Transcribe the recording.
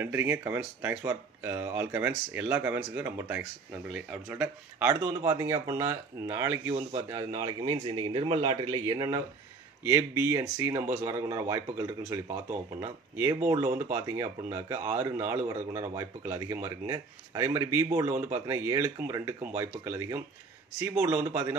நன்றிங்க. Comments, thanks for all comments. எல்லா கமெண்ட்ஸுக்கும் ரொம்ப thanks நண்பர்களே அப்படின்னு சொல்லிட்டு, அடுத்து வந்து பார்த்தீங்க அப்படின்னா நாளைக்கு வந்து பார்த்தீங்க, அது நாளைக்கு மீன்ஸ் இன்றைக்கி நிர்மல் லாட்டரியில் என்னென்ன A B and C numbers வரதுக்குண்டான வாய்ப்புகள் இருக்குன்னு சொல்லி பார்த்தோம் அப்படின்னா, ஏ போர்டில் வந்து பார்த்தீங்க அப்படின்னாக்கா 6 4 வரதுக்குண்டான வாய்ப்புகள் அதிகமாக இருக்குங்க. அதே மாதிரி பி போர்டில் வந்து பார்த்தீங்கன்னா 7க்கும் 2க்கும் வாய்ப்புகள் அதிகம். சி போர்டில் வந்து பார்த்தீங்கன்னா